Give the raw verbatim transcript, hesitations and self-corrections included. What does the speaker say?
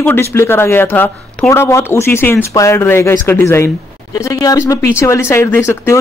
को डिस्प्ले करा गया था, थोड़ा बहुत उसी से इंस्पायर्ड रहेगा इसका डिजाइन। जैसे कि आप इसमें पीछे वाली साइड देख सकते हो।